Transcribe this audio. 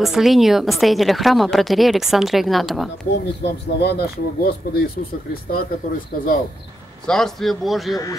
Благословению настоятеля храма протоиерея Александра Игнатова. Напомнить вам слова нашего Господа Иисуса Христа, который сказал: «Царствие Божие у